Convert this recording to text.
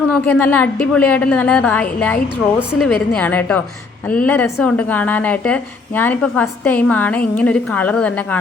നോക്കിയാൽ നല്ല അടിപൊളിയായിട്ടുള്ള നല്ല ലൈറ്റ് റോസിൽ വരുന്നതാണ് കേട്ടോ. നല്ല രസമുണ്ട് കാണാനായിട്ട്. ഞാനിപ്പോൾ ഫസ്റ്റ് ടൈമാണ് ഇങ്ങനൊരു കളറ് തന്നെ കാണുന്നത്.